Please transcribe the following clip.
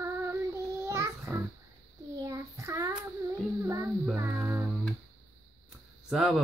Bim bam bam. Saba.